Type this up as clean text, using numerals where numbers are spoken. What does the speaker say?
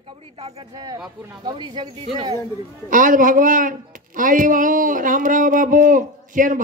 कवडी ताकद छे, कवडी शक्ति छे। आज भगवान आई वाळो रामराव बापू सेन।